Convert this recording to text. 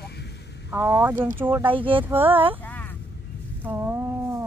អូយើងជួលដីគេធ្វើហ៎? ចា។ អូ។